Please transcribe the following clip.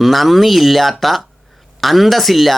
നന്ദിയില്ലാത്ത, അന്തസ്സില്ലാത്ത.